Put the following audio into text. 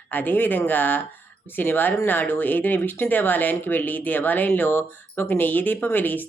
అదేవిధంగా శనివారం నాడు ఏదైనా విష్ణు దేవాలయానికి వెళ్ళి దేవాలయంలో ఒక నెయ్యి దీపం వెలిగిస్తే.